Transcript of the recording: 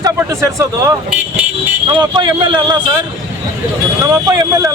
ಕಷ್ಟಪಟ್ಟು ಸೇರಿಸೋದು. ನಮ್ಮಪ್ಪ MLA ಅಲ್ಲ ಸರ್, ನಮ್ಮಪ್ಪ MLA.